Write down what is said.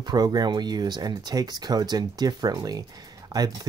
Program we use, and it takes codes in differently. I